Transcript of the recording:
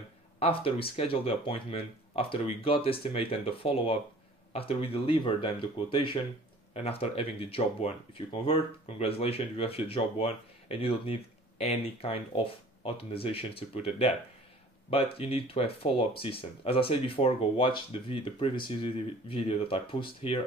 After we schedule the appointment, after we got estimate and the follow-up, after we deliver them the quotation, and after having the job won. If you convert, congratulations, you have your job won, and you don't need any kind of automation to put it there. But you need to have follow-up system. As I said before, go watch the previous video that I posted here.